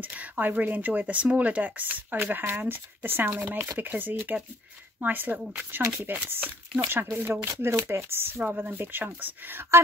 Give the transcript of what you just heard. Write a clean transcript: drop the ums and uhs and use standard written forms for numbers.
I really enjoy the smaller decks overhand, the sound they make, because you get nice little chunky bits. Not chunky, but little bits rather than big chunks.